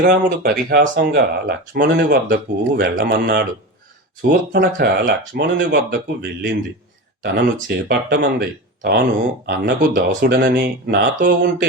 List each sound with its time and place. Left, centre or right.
0.0 s speech: right
7.7 s speech: right